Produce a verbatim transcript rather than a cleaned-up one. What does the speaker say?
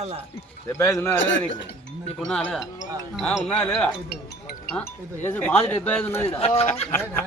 డెబ్బై ఐదు ఉన్నదా లేదా నీకు? నీకున్నా లేదా? ఆ, ఉన్నదా లేదా? ఆ? ఏది మాది డెబ్బై ఐదు ఉన్నది ఈడ.